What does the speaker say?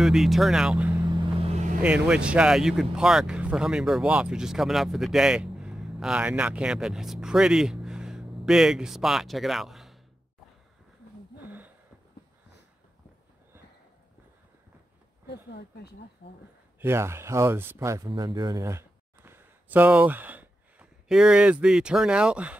The turnout in which you can park for Hummingbird Wall if you're just coming up for the day and not camping. It's a pretty big spot. Check it out. That's not like fresh asphalt. Yeah. Oh, this is probably from them doing it. Yeah. So here is the turnout.